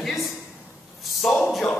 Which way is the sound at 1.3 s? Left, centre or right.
Centre.